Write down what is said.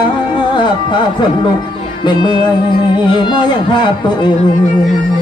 พาคนลุก แม่นเมื่อยมายังพาเปื่อย